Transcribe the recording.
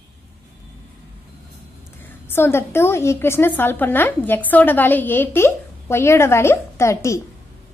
So இந்த two ஈக்குவேஷனை solve பண்ண எக்ஸோட வேல்யூ 80, ஒய்யோட வேல்யூ 30.